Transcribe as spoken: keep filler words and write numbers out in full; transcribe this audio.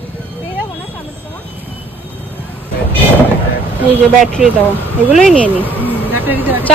পেয়ে যাবো না সামনে তোমার? এই যে ব্যাটারি দাও, এগুলোই নিয়ে নি।